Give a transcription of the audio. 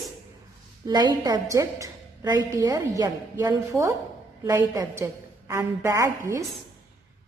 Light object, write here L. L for light object, and bag is.